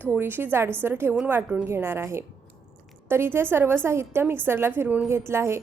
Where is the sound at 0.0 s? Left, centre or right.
Right.